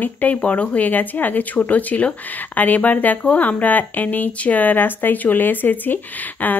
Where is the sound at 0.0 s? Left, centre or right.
Left.